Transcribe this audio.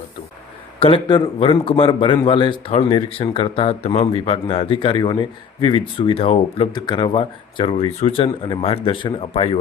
હતું. કલેક્ટર વરુણકુમાર બરનવાલે સ્થળ નિરીક્ષણ કરતા તમામ વિભાગના અધિકારીઓને વિવિધ સુવિધાઓ ઉપલબ્ધ કરાવવા જરૂરી સૂચન અને માર્ગદર્શન અપાયું.